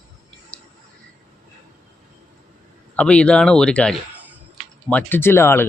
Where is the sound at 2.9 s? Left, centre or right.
Centre.